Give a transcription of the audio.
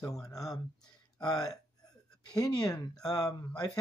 So on. Opinion. I've